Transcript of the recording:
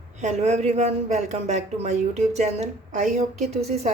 Hello everyone, welcome back to my YouTube channel. I hope کہ تسیں